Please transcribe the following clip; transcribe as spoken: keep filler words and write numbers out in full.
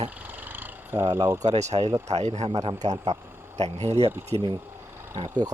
เราก็ได้ใช้รถไถนะฮะมาทำการปรับแต่งให้เรียบอีกทีหนึ่ง เพื่อ